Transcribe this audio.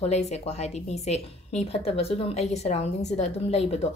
ꯊꯣꯛꯂꯛꯏꯁꯦꯀꯣ꯫ ꯍꯥꯏꯗꯤ ꯃꯤꯁꯦ, ꯃꯤ ꯐꯠꯇꯕꯁꯨ ꯑꯗꯨꯝ ꯑꯩꯒꯤ ꯁꯔꯥꯎꯟꯗꯤꯡꯁꯤꯗ ꯑꯗꯨꯝ ꯂꯩꯕꯗꯣ꯫